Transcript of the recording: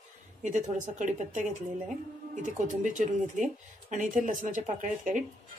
इथे थोडासा कढीपत्ता घेतलेला आहे, इथे कोथिंबीर चिरून घेतली आणि इथे लसणाच्या पाकळ्या आहेत काही.